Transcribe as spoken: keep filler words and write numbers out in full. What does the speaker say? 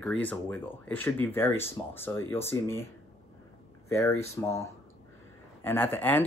Degrees of wiggle. It should be very small. So you'll see me very small. And at the end,